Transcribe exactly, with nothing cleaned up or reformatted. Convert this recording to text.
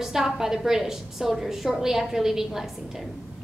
Stopped by the British soldiers shortly after leaving Lexington.